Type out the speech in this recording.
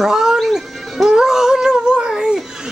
Run! Run away!